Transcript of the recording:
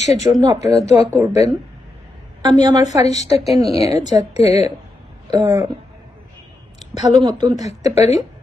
জন্য আপনারা দোয়া করবেন, আমি আমার ফারিসটাকে নিয়ে যাতে ভালো মতন থাকতে পারি।